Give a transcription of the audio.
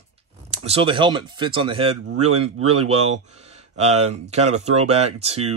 So the helmet fits on the head really, really well. Kind of a throwback to